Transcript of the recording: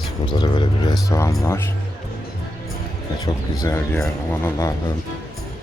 Burada da böyle bir restoran var. Ve çok güzel bir yer. Aman Allah'ım.